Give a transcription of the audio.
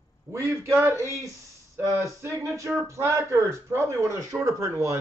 We've got a signature placards, probably one of the shorter print ones.